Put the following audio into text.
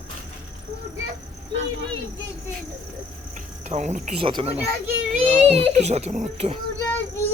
Burada gibi. Tamam, unuttu zaten onu. Unuttu zaten, unuttu. Burada.